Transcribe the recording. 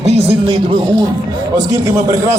Дизельний двигун, оскільки ми прекрасно.